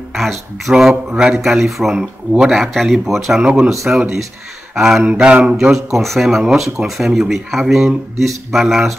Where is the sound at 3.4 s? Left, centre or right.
Centre.